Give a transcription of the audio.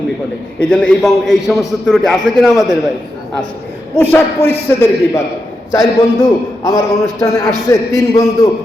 হলে। এই জন্য এই সমস্ত ত্রুটি আছে কিনা আমাদের ভাই? আছে। পোশাক পরিচ্ছদের গীবত। চার বন্ধু আমার অনুষ্ঠানে আসছে, তিন বন্ধু।